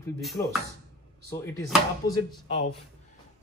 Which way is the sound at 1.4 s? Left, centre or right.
Centre.